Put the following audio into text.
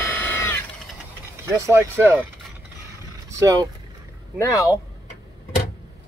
Just like so. So now